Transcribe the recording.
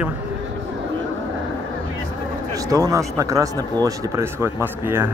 Что у нас на Красной площади происходит в Москве?